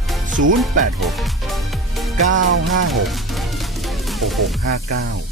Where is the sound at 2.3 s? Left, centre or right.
Right.